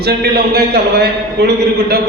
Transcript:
मुचंडी लवंगाई चालू आहे, कोळगिरी गुड्डा.